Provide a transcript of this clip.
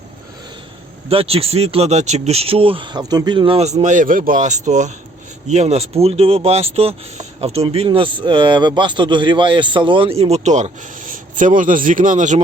Датчик світла, датчик дощу. Автомобіль у нас має Webasto. Є в нас пульт до Webasto. Автомобіль у нас Webasto догріває салон і мотор. Це можна з вікна нажимати.